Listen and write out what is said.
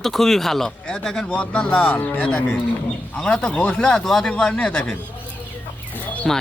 তো খুবই ভালো। এ দেখেন বদনা লাল, এ দেখেন আমরা তো ঘোষলা দোয়াতে পারিনি, এ দেখেন।